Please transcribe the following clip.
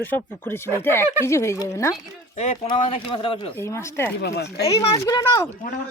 সব পুকুরে ছিল, এটা 1 কেজি হয়ে যাবে না? এই মাছটা 1 কেজি। এই মাছগুলো নাও।